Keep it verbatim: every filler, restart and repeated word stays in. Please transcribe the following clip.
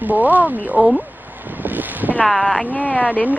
Bố bị ốm nên là anh ấy đến.